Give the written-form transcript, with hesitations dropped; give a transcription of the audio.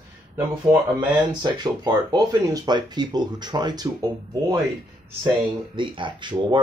Number four, a man's sexual part, often used by people who try to avoid saying the actual word.